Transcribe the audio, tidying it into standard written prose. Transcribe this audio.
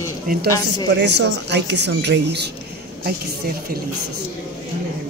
Entonces, por eso hay que sonreír, hay que ser felices.